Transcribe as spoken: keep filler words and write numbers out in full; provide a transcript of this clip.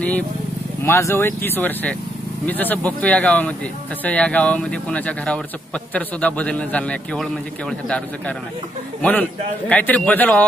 आणि माझं वय तीस वर्ष आहे. मी जसं बघतो या गावामध्ये, तसं या गावामध्ये कुणाच्या घरावरचं पत्तर सुद्धा बदलणं झालं नाही. केवळ म्हणजे केवळ ह्या दारूचं कारण आहे. म्हणून काहीतरी बदल व्हावा.